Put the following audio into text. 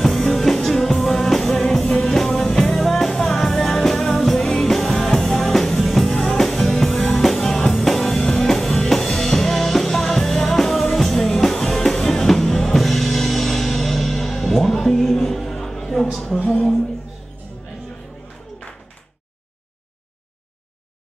Look at you and bring it down when everybody loves me. Everybody loves me. Won't be exposed.